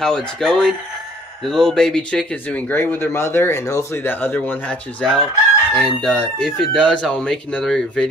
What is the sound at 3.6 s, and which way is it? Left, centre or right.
Speech, left.